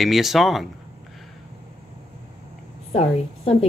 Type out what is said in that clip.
Me a song. Sorry, something.